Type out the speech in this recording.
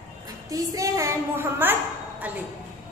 तीसरे हैं मोहम्मद अली।